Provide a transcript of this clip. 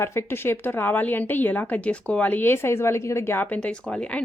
Perfect షేప్తో రావాలి అంటే ఎలా కట్ చేసుకోవాలి, ఏ సైజ్ వాళ్ళకి ఇక్కడ గ్యాప్ ఎంత తీసుకోవాలి అండ్.